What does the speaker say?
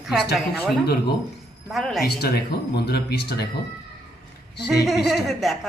খারাপ লাগে না বলো? সুন্দর গো, ভালো লাগে। পিসটা দেখো বন্ধুরা, পিসটা দেখো, সেই পিসটা। দেখা।